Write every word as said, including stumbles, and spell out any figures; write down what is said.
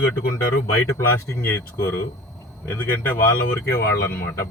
కట్టుకుంటారు, బయట ప్లాస్టింగ్ చేయించుకోరు. ఎందుకంటే వాళ్ళ వరకే వాళ్ళు అనమాట.